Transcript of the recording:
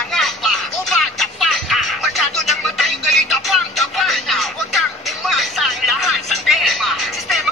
Nga ba o bata pa ka? Masyado nang matayo kayo'y tapang-tapa na. Huwag kang umasang lahat sa tema. Sistema.